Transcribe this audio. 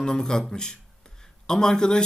Anlamı katmış. Ama arkadaşlar.